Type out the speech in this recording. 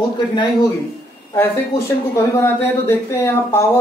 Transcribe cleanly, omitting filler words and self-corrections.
बहुत कठिनाई होगी। ऐसे क्वेश्चन को कभी बनाते हैं तो देखते हैं यहाँ पावर।